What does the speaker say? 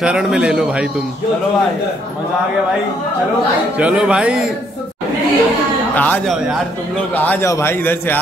शरण में ले लो भाई तुम। चलो भाई मजा आ गया भाई, चलो चलो भाई आ जाओ यार, तुम लोग आ जाओ भाई इधर से।